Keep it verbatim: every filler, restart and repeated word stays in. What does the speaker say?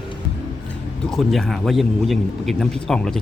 ทุกคนอย่าหาว่าอย่างงูอย่างนี้กินน้ำพริกอ่องเราจะ